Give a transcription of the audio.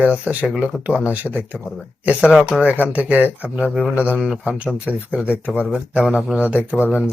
আছে সেগুলো কিন্তু অনায়াসে দেখতে পারবেন। এছাড়াও আপনারা এখান থেকে আপনারা বিভিন্ন ধরনের ফাংশন চেঞ্জ করে দেখতে পারবেন। যেমন আপনারা দেখতে পারবেন।